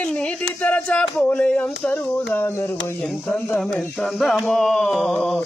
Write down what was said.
నీటి తెరచా పోలే అంతరుదా మెరుగు ఎంతందమెంతందమో.